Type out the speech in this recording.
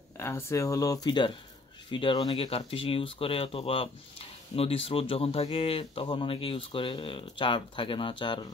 আছে হলো feeder. Feeder অনেকে carp fishing use করে, অথবা নদীর স্রোত যখন থাকে তখন অনেকে ইউজ করে, চার থাকে না, চার।